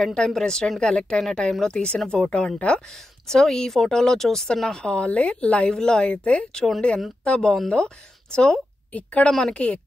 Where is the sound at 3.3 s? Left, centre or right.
Centre.